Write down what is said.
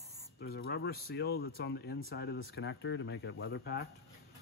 There's a rubber seal that's on the inside of this connector to make it weather packed.